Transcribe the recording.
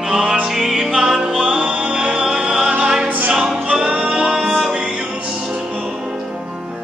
Not even one night somewhere we used to go.